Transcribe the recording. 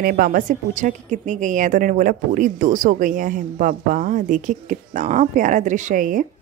मैंने बाबा से पूछा कि कितनी गैया हैं, तो उन्होंने बोला पूरी 200 गैया हैं। बाबा देखिए कितना प्यारा दृश्य है ये।